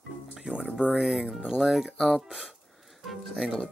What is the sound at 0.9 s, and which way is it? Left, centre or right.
Speech, centre.